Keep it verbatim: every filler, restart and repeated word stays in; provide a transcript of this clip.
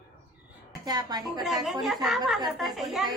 चहा पाणी करतात, कोणी सरबत करतं, कोणी काही.